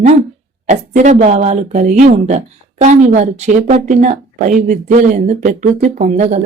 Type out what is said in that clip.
అస్థిర భావాలు కలిగి ఉంటారు. కానీ వారు చేపట్టిన పై విద్యలందు ప్రకృతి పొందగలరు.